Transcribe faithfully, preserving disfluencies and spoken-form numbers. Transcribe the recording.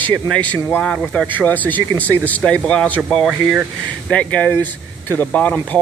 Ship nationwide with our trusses. You can see the stabilizer bar here. That goes to the bottom part.